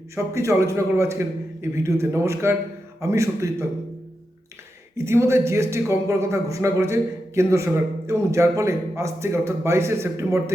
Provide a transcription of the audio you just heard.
সব কিছু আলোচনা করবো আজকের এই ভিডিওতে। নমস্কার, আমি সত্যজিৎ পাল। ইতিমধ্যে জিএসটি কম করার কথা ঘোষণা করেছে কেন্দ্র সরকার এবং যার ফলে আজ থেকে অর্থাৎ 22শে সেপ্টেম্বর থেকে।